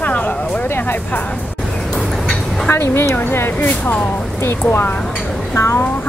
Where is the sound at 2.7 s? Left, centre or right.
Left.